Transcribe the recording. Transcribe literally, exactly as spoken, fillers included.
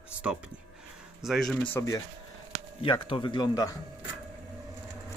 stopni. Zajrzymy sobie, jak to wygląda.